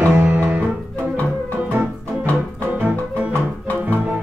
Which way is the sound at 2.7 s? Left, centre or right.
Right.